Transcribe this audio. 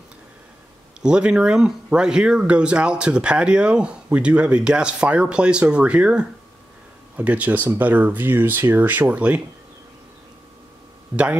Living room right here goes out to the patio. We do have a gas fireplace over here. I'll get you some better views here shortly. Dining